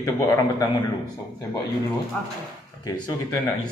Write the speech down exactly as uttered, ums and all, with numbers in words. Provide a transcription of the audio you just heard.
Kita buat orang pertama dulu. So saya buat you dulu. Okay. Okay, so kita nak.